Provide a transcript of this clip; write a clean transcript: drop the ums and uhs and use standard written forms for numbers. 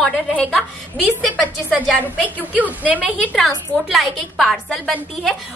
Order रहेगा 20 से 25 हजार रुपए, क्योंकि उतने में ही ट्रांसपोर्ट लायक एक पार्सल बनती है।